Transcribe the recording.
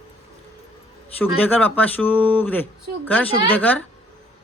शुक दे कर बाप्पा, शुक दे कर, शुक दे कर.